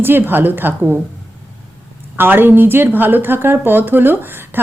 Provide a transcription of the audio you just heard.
নিজে ভালো থাকো। আর এই নিজের ভালো থাকার পথ হলো।